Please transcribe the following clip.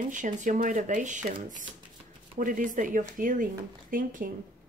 Intentions, your motivations, what it is that you're feeling, thinking.